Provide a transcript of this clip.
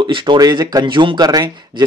Storage consume कर रहे हैं।